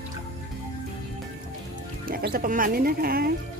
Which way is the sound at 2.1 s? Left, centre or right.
Right.